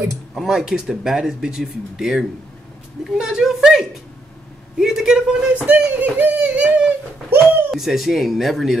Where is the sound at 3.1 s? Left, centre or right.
Centre.